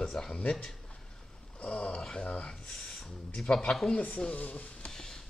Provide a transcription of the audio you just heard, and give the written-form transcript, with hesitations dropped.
Sache mit. Ach ja, die Verpackung ist.